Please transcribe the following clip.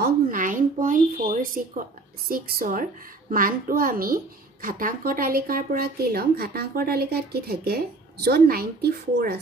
9.46ৰ মানটো আমি ঘাতাংক তালিকাৰ পৰা কি ল'ম? ঘাতাংকৰ তালিকাত কি থাকে? য'ত 94।